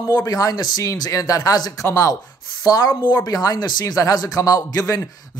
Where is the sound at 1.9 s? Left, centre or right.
Left.